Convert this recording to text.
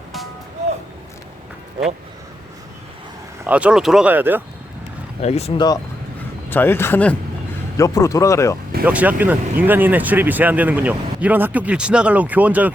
어? 아, 절로 돌아가야 돼요? 알겠습니다. 자, 일단은 옆으로 돌아가래요. 역시 학교는 인간인의 출입이 제한되는군요. 이런 학교길 지나가려고 교원 자격.